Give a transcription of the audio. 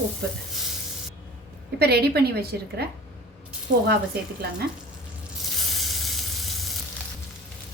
உப்பு. இப்போ ரெடி பண்ணி வச்சுருக்கிற போகாவை சேர்த்துக்கலாங்க.